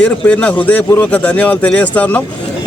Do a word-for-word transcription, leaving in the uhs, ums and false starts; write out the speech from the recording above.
పేరు పేరున హృదయపూర్వక ధన్యవాదాలు తెలియజేస్తా ఉన్నాం.